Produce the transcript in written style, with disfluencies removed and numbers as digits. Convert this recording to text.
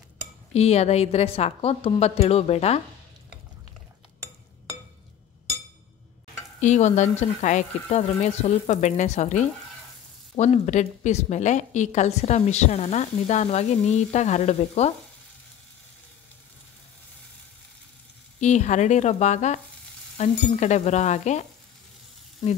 ಈ ಹದ ಇದ್ದರೆ ಸಾಕು, ತುಂಬ ತೆಳು ಬೇಡ. ಈಗ ಒಂದು ಹಂಚನ್ನು ಕಾಯಕ್ಕಿಟ್ಟು ಅದ್ರ ಮೇಲೆ ಸ್ವಲ್ಪ ಬೆಣ್ಣೆ ಸವರಿ ಒಂದು ಬ್ರೆಡ್ ಪೀಸ್ ಮೇಲೆ ಈ ಕಲಸಿರೋ ಮಿಶ್ರಣನ ನಿಧಾನವಾಗಿ ನೀಟಾಗಿ ಹರಡಬೇಕು. ಈ ಹರಡಿರೋ ಭಾಗ ಹಂಚಿನ ಕಡೆ ಬರೋ ಹಾಗೆ.